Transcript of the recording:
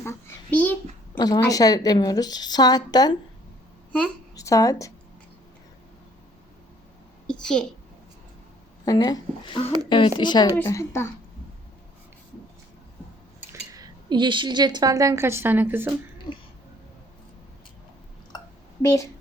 Bir. O zaman işaretlemiyoruz. Saatten? He? Saat. İki. Hani? Evet, Aha, birisi burada, işaretle. birisi burada. Yeşil cetvelden kaç tane kızım? Bir.